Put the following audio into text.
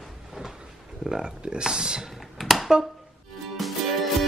Lock this. Boop.